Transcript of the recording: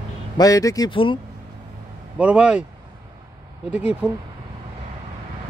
ভাই এটা কি ফুল? বড় ভাই এটা কি ফুল?